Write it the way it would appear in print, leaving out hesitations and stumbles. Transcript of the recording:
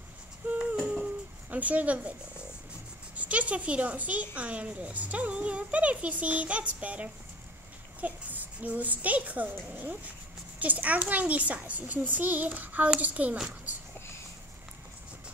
I'm sure the video will be nice. Just if you don't see, I am just telling you. But if you see, that's better. Okay, you stay coloring. Just outline these sides. You can see how it just came out.